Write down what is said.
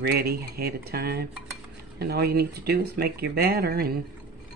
Ready ahead of time. And all you need to do is make your batter and